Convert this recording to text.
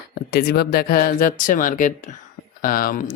তেজিভাব দেখা যাচ্ছে মার্কেট।